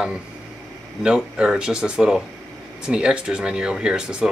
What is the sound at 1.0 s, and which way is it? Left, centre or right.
Speech, centre.